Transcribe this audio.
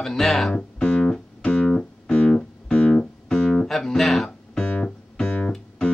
Have a nap. Have a nap.